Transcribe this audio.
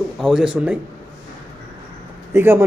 Houses ఉన్నాయి. ఇక.